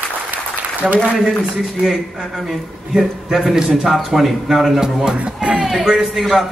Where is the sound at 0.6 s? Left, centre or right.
Right.